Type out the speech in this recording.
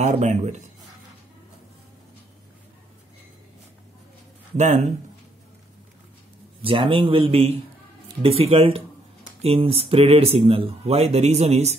Bandwidth, then jamming will be difficult in spreaded signal. Why? The reason is